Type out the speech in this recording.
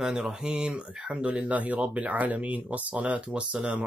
الرحيم. الحمد لله رب العالمين، والصلاة والسلام.